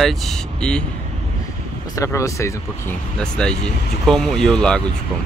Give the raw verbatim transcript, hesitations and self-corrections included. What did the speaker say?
E mostrar pra vocês um pouquinho da cidade de Como e o Lago de Como.